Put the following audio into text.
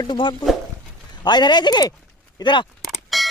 भाग भाग। आ इधर है जगह, इधर आ।